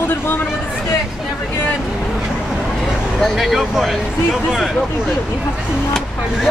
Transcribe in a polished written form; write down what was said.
Woman with a stick, never good. Okay, go for it. Go for See, this is it. what they do. We have pinata parties.